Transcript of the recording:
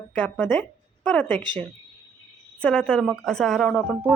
गॅपमध्ये परत एक शेल. चला तर मग असा हा राऊंड आपण पूर्ण.